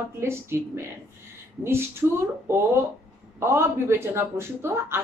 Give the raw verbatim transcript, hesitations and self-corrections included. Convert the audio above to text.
Thoughtless treatment, নিষ্ঠুর ও অবিবেচনা প্রসূত।